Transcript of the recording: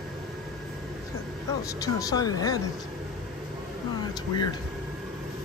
Oh, it's two-sided head. Oh, that's weird.